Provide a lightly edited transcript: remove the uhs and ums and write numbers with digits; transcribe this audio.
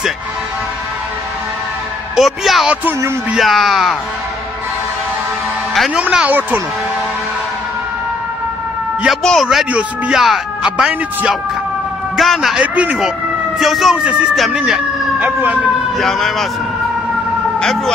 Sɛ obi a ɔto nnwom biara, ɛnwom no a woto no, yɛbɔɔ radio so biara, aban no tua wo ka. Ghana ebi ni hɔ. Tie sɛ ohun sɛ system no nyɛ. Every one minute biara man ba so. Every.